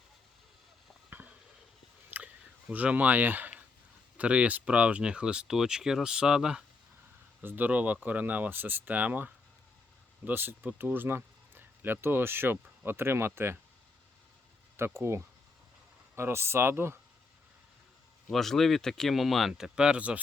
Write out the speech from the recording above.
Вже має три справжніх листочки розсада. Здорова коренева система, досить потужна. Для того, щоб отримати таку розсаду, важливі такі моменти. Перш за